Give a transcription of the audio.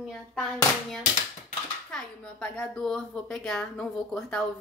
Tainha. Caiu meu apagador, vou pegar, não vou cortar o